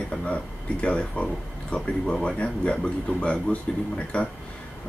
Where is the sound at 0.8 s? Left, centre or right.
Left.